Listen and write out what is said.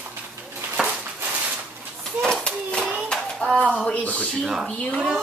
Sissy. Oh, is she beautiful?